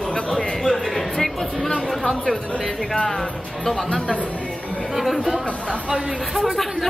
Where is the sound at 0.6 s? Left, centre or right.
Centre.